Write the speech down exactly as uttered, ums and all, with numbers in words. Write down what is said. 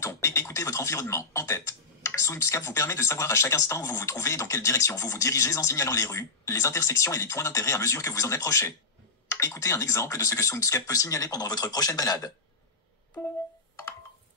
Écoutez votre environnement, en tête. Soundscape vous permet de savoir à chaque instant où vous vous trouvez et dans quelle direction vous vous dirigez en signalant les rues, les intersections et les points d'intérêt à mesure que vous en approchez. Écoutez un exemple de ce que Soundscape peut signaler pendant votre prochaine balade.